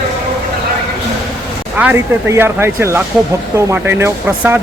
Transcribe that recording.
આ રીતે તૈયાર થાય છે લાખો ભક્તો માટેનો પ્રસાદ.